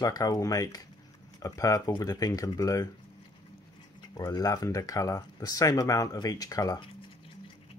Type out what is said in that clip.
Like I will make a purple with a pink and blue, or a lavender colour, the same amount of each colour.